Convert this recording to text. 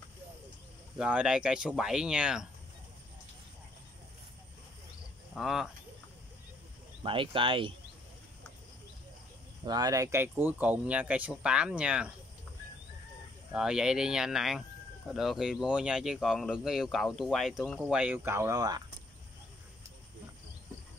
Rồi đây cây số 7 nha. Đó, 7 cây. Rồi đây cây cuối cùng nha, cây số 8 nha. Rồi vậy đi nha anh An, có được thì mua nha, chứ còn đừng có yêu cầu tôi quay, tôi không có quay yêu cầu đâu à.